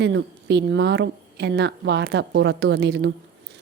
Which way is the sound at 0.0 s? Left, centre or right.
Right.